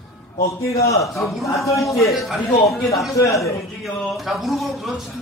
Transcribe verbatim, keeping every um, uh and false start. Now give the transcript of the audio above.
어깨가 지금 낮춰있지? 이거 어깨 낮춰야 돼. 움직여. 자, 무릎으로 그렇지.